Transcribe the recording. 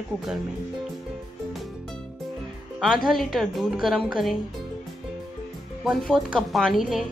Cooker में आधा litre दूध गरम करें। 1/4 कप पानी लें।